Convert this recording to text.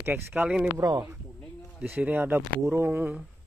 Kayak sekali nih bro. Di sini ada burung.